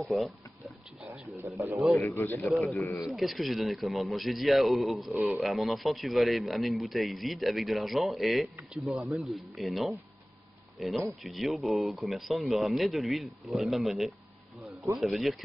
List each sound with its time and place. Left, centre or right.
0.0 s a sound: centre
2.0 s speech: left
2.4 s a man's voice: centre